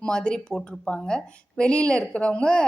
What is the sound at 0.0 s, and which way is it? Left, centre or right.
A woman's voice, centre.